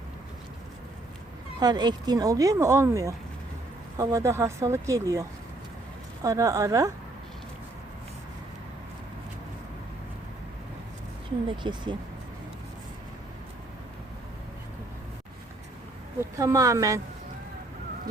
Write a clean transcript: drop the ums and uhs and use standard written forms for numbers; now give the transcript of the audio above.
Her ektiğin oluyor mu? Olmuyor. Havada hastalık geliyor. Ara ara. Şunu da keseyim. Bu tamamen.